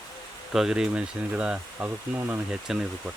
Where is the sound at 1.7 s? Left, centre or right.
Right.